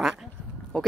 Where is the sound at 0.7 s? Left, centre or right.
Centre.